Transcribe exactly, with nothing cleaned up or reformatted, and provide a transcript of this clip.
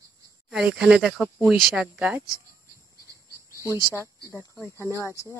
আর এখানে দেখো পুঁই শাক গাছ, পুঁই শাক দেখো এখানেও আছে।